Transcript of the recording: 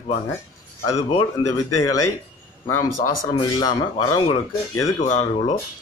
இருப்பாங்க. அதுபோல் இந்த வித்தைகளை நாம் சாஸ்திரம் இல்லாமல் வரவங்களுக்கு எதுக்கு வரார்களோ.